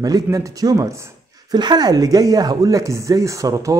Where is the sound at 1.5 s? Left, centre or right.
Right.